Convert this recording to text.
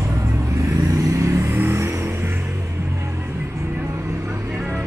(no speech)